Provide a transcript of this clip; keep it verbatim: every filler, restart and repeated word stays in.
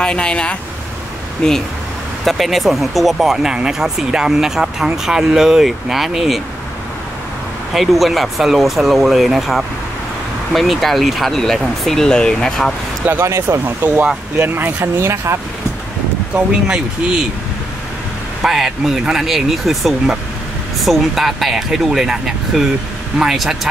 ายในนะ นี่ จะเป็นในส่วนของตัวเบาะหนังนะครับ สีดำนะครับ ทั้งคันเลยนะนี่ ให้ดูกันแบบ slow slow เลยนะครับ ไม่มีการ retouch หรืออะไรทั้งสิ้นเลยนะครับ แล้วก็ในส่วนของตัวเรือนไมล์คันนี้นะครับ ก็วิ่งมาอยู่ที่ แปดหมื่นเท่านั้นเองนี่คือซูมแบบ ซูมตาแตกให้ดูเลยนะเนี่ยคือไมล์ชัดๆ